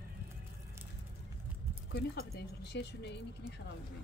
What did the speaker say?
کنی خب بدین ریشه شونه اینی کنی خراب بین.